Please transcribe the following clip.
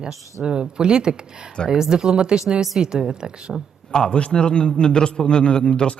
Я ж політик з дипломатичною освітою, так що. А, ви ж не.